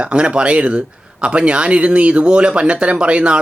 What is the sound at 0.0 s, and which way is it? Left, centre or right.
Speech, right.